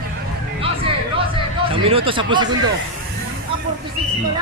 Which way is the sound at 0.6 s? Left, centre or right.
Centre.